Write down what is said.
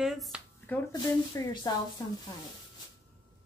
Go to the bins for yourself sometime.